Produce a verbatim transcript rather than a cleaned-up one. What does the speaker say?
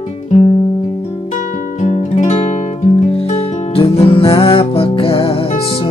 Dengan apakah?